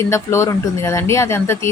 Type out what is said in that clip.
కింద ఫ్లోర్ ఉంటుంది కదండి, అది అంతా.